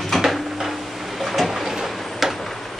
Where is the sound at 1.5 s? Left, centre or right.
Centre.